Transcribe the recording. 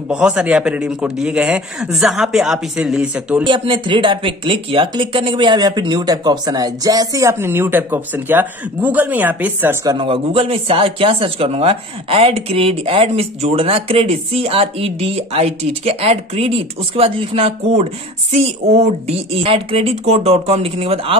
बहुत सारे यहाँ पे रिडीम कोड दिए गए हैं जहां पे आप इसे ले सकते हो। अपने 3 डॉट पे क्लिक किया, क्लिक करने के बाद यहाँ पे न्यू टैब का ऑप्शन आया। जैसे ही आपने न्यू टैब का ऑप्शन किया, गूगल में यहाँ पे सर्च करना होगा। गूगल में क्या सर्च करना होगा, add credit, add में जोड़ना क्रेडिट CREDIT, ठीक है, एड क्रेडिट। उसके बाद लिखना code CODE, addcreditcode.com लिखने के बाद।